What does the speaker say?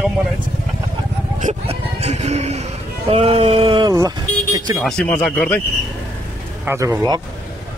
बनाइन्छ। ल एकछिन हाँसी मजाक गर्दै आजको भ्लग।